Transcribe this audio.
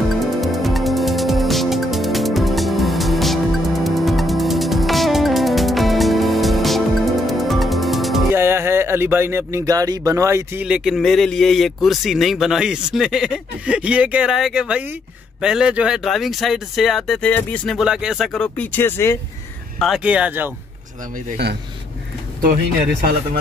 आया है। अली भाई ने अपनी गाड़ी बनवाई थी, लेकिन मेरे लिए ये कुर्सी नहीं बनवाई इसने। ये कह रहा है कि भाई पहले जो है ड्राइविंग साइड से आते थे, अभी इसने बोला कि ऐसा करो पीछे से आगे आ जाओ। तो ही ने रिसालत।